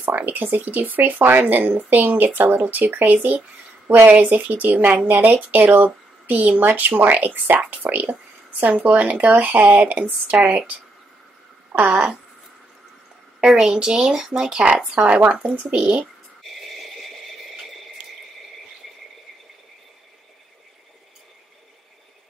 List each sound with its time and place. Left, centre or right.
0.0 s a woman's voice: right
11.7 s speech: right
13.4 s speech: centre
15.0 s speech: right
18.0 s a sound: right